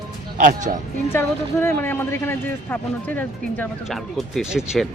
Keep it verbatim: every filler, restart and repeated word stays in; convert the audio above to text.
আচ্ছা। তিন চার বছর ধরে, মানে আমাদের এখানে যে স্থাপন হচ্ছে এটা তিন চার বছর ধরে। চান করতে এসেছেন।